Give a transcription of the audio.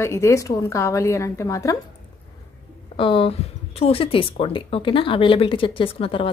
ఇదే స్టోన్ కావాలి అని అంటే మాత్రం చూసి తీసుకోండి, ఓకేనా? అవైలబిలిటీ చెక్ చేసుకున్న తర్వాత.